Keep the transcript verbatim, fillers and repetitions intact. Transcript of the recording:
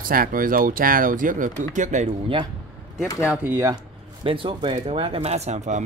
Sạc rồi dầu cha, dầu giếc rồi cữ kiếc đầy đủ nhá. Tiếp theo thì bên shop về cho bác cái mã sản phẩm.